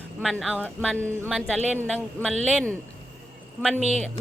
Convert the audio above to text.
มันเอามันจะเล่นตั้งมันเล่น มันมี